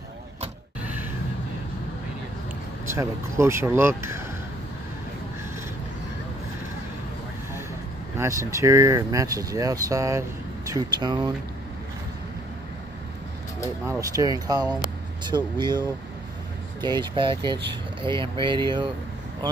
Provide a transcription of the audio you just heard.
Let's have a closer look. Nice interior, it matches the outside, two-tone. Late model steering column, tilt wheel, gauge package, AM radio.